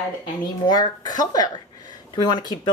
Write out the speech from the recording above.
Add any more color? Do we want to keep building?